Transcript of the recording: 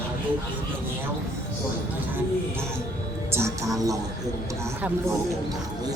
รูปนี้ไปแล้วส่วนที่ท่านได้จากการหล่อองค์พระ ทำบุญ หล่อองค์ท้าวเวส